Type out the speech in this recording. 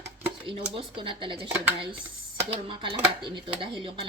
So, inubos ko na talaga siya, guys. Siguro mga kalahati nito dahil yung